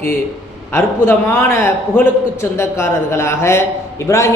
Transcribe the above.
அற்புதமான புகழுக்கு சொந்தக்காரர்களாக இப்ராஹிம்.